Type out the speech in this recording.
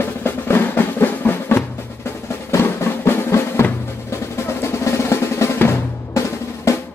(no speech)